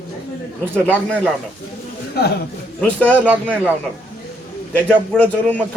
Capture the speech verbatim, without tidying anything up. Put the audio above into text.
नुसतं लॉक नाही लावणार, नुसतं लॉक नाही लावणार. त्याच्या पुढे चलून मग.